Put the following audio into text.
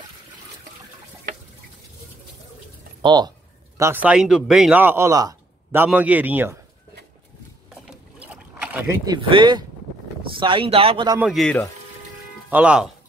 Ó, tá saindo bem lá, ó lá, da mangueirinha. A gente vê saindo a água da mangueira. Ó lá, ó.